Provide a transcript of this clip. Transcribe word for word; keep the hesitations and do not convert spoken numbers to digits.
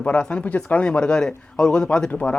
Sun pictures colony இருக்காரு, அவர் வந்து பார்த்துட்டு இருப்பாரா?